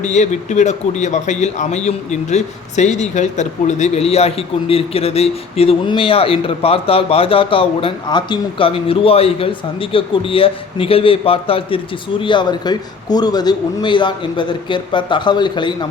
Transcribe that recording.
அப்படியே விட்டுவிடக்கூடிய வகையில் அமையும் என்று செய்திகள் தற்பொழுது வெளியாகி கொண்டிருக்கிறது. இது உண்மையா என்று பார்த்தால் பாஜகவுடன் அதிமுகவின் நிர்வாகிகள் சந்திக்கக்கூடிய நிகழ்வை பார்த்தால் திருச்சி சூர்யா அவர்கள் கூறுவது உண்மைதான் என்பதற்கேற்ப தகவல்களை.